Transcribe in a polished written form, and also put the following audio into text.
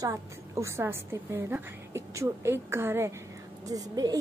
उस रास्ते पे है ना एक घर है जिसमें।